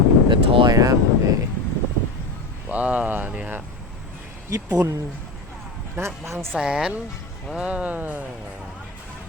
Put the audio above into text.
The Toy นะครับนี่ ว้านี่ฮะ ญี่ปุ่นนะบางแสน